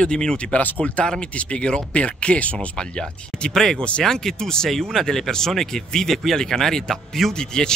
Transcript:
Di minuti per ascoltarmi, ti spiegherò perché sono sbagliati. Ti prego, se anche tu sei una delle persone che vive qui alle Canarie da più di 10